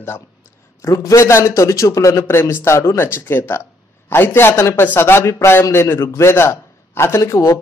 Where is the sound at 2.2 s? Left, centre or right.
Left.